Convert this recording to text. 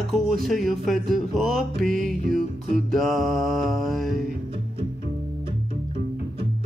I go say your friend, or be you could die.